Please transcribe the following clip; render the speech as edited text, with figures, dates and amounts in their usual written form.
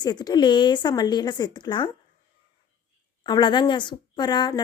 சேர்த்துட்டு லேசாக மல்லியெல்லாம் சேர்த்துக்கலாம். அவ்வளோதாங்க, சூப்பராக.